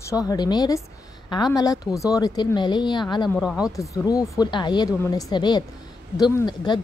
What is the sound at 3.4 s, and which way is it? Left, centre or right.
Speech, centre.